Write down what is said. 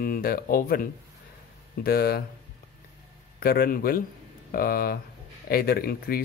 the oven, the current will either increase.